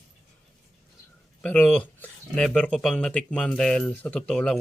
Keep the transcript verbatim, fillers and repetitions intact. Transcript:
Pero never ko pang natikman dahil sa totoo lang.